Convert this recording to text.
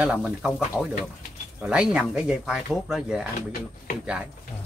Là mình không có hỏi được, rồi lấy nhầm cái dây phai thuốc đó về ăn bị tiêu chảy.